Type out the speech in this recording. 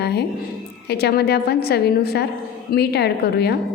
आहे. ह्याच्यामध्ये आपण चवीनुसार मीठ ॲड करूया.